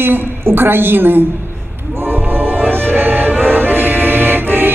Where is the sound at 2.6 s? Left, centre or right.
Right.